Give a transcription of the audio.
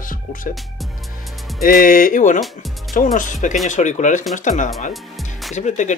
Cursed. Y bueno, son unos pequeños auriculares que no están nada mal. Que siempre te